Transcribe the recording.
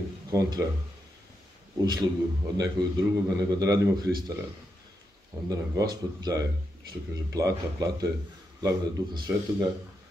Kontra uslugu od nekog drugoga, nego da radimo Hrista radi. Onda nam Gospod daje, što kaže, plata, plata je blagodat Duha Svetoga.